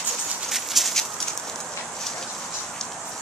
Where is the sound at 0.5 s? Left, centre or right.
Centre.